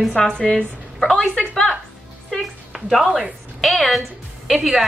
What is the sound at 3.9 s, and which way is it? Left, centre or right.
Speech, centre.